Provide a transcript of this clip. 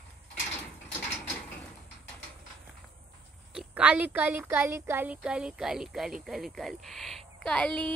Kali Kali Kali Kali Kali Kali Kali Kali Kali Kali.